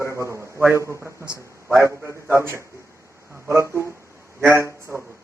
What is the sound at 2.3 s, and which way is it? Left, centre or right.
A man's voice, right.